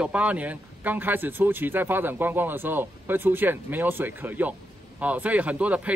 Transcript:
1982年刚开始初期在发展观光的时候，会出现没有水可用，所以很多的配。